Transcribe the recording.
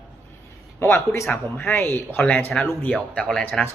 เมื่อวานคู่ที่ 3 ผมให้ฮอลแลนด์ชนะลูกเดียวแต่ฮอลแลนด์ชนะ